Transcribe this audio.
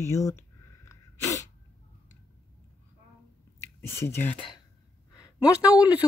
Сидят. Может, на улицу?